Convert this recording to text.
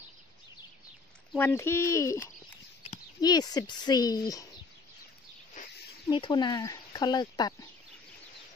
วันที่ 24 มิถุนาเขาเลิกตัด